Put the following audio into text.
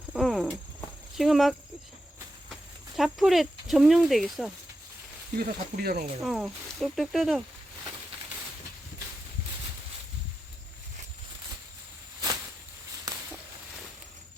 어. 지금 막 자풀에 점령돼 있어. 이게 다 자풀이라는 거야. 어. 뚝뚝 뜯어.